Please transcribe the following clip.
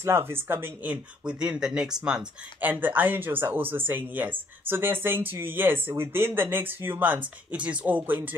Love is coming in within the next month. And the angels are also saying yes. So they're saying to you, yes, within the next few months, it is all going to